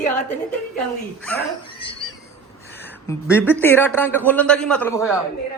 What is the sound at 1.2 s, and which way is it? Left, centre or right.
Speech, centre.